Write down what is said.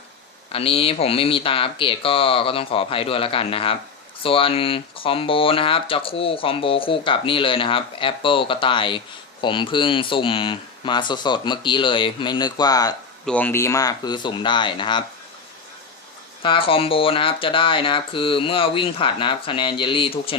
อันนี้ผมไม่มีตังค์อัปเกรดก็ต้องขออภัยด้วยแล้วกันนะครับ ส่วน combo นะครับจะคู่ combo คู่กับนี่เลยนะครับ Apple กระต่าย ผมเพิ่งสุ่มมาสดๆเมื่อกี้เลย ไม่นึกว่าดวงดีมากคือสุ่มได้นะครับ ถ้า combo นะครับจะได้นะครับคือเมื่อวิ่งผลัดนะครับคะแนนเยลลี่ทุกช